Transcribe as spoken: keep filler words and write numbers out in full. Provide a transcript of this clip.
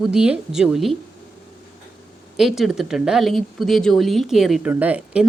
പുതിയ ജോലി ഏറ്റെടുത്തിട്ടുണ്ട്, അല്ലെങ്കിൽ പുതിയ ജോലിയിൽ കയറിയിട്ടുണ്ട് എന്ന്.